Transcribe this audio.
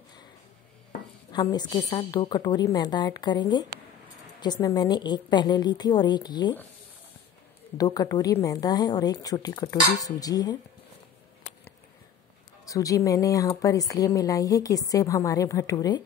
हम इसके साथ 2 कटोरी मैदा ऐड करेंगे, जिसमें मैंने एक पहले ली थी और एक ये 2 कटोरी मैदा है और एक छोटी कटोरी सूजी है। सूजी मैंने यहाँ पर इसलिए मिलाई है कि इससे हमारे भटूरे।